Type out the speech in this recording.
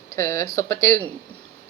เธอซุปเปอร์จึ้ง